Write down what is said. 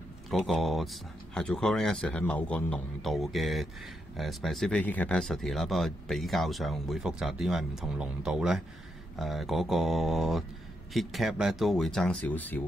嗰個 hydrochloric acid 喺某個濃度嘅specific heat capacity 啦。不過比較上會複雜啲，因為唔同濃度咧嗰個 heat cap 咧都會爭少少。